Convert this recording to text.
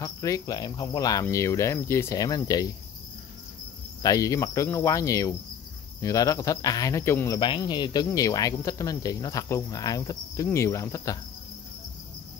Phát riết là em không có làm nhiều để em chia sẻ với anh chị, tại vì cái mặt trứng nó quá nhiều, người ta rất là thích. Ai nói chung là bán trứng nhiều ai cũng thích đó mấy anh chị, nó thật luôn là ai cũng thích trứng nhiều là cũng thích à.